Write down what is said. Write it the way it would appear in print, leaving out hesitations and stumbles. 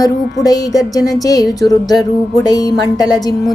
రూపుడై గర్జన చేయుచు రుద్రరూపుడై మంటల జిమ్ము.